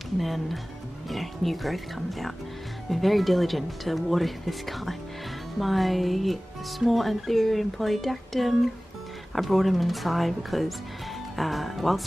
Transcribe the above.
And then, you know, new growth comes out. I'm very diligent to water this guy. My small Anthurium polydactylum, I brought him inside because whilst